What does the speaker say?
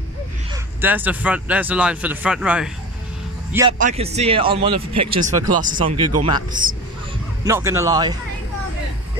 There's the line for the front row. Yep, I can see it on one of the pictures for Colossus on Google Maps. Not gonna lie.